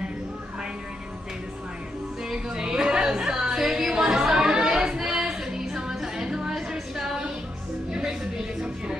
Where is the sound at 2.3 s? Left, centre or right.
Centre.